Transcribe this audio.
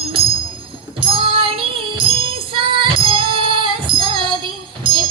Vani Saraswati.